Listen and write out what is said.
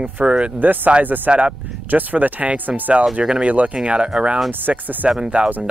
For this size of setup, just for the tanks themselves, you're going to be looking at around $6,000 to $7,000.